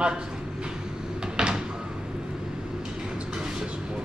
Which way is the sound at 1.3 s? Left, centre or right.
Centre.